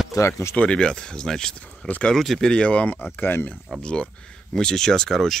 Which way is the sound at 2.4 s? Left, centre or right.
Left.